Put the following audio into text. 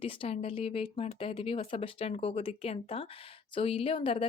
ಸ್ಟ್ಯಾಂಡಲ್ಲಿ weight ಮಾಡ್ತಾ ಇದ್ದೀವಿ ಹೊಸ ಬಸ್ ಸ್ಟ್ಯಾಂಡ್ಗೆ ಹೋಗೋದಕ್ಕೆ ಅಂತ. ಸೊ ಇಲ್ಲೇ ಒಂದು ಅರ್ಧ.